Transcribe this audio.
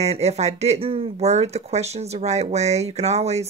And if I didn't word the questions the right way, you can always